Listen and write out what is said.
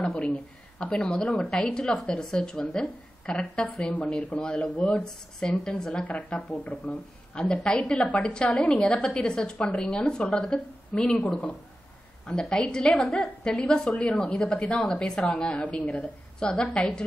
போகிறீங்க. அப்போ என்ன, முதல்ல உங்கள் title of the research வந்து கரெக்டாக ஃப்ரேம் பண்ணியிருக்கணும். அதில் வேர்ட்ஸ், சென்டென்ஸ் எல்லாம் கரெக்டாக போட்டிருக்கணும். அந்த டைட்டிலை படித்தாலே நீங்கள் எதை பற்றி ரிசர்ச் பண்ணுறீங்கன்னு சொல்கிறதுக்கு மீனிங் கொடுக்கணும். அந்த டைட்டிலே வந்து தெளிவாக சொல்லிடணும், இதை பற்றி தான் அவங்க பேசுகிறாங்க அப்படிங்கிறத. ஸோ அதான் டைட்டில்.